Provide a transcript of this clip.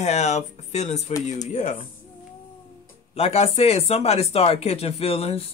Have feelings for you, yeah. Like I said, somebody started catching feelings.